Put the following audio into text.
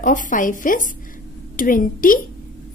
Of 5 is 25.